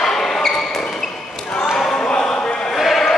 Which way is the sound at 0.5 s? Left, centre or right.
Left.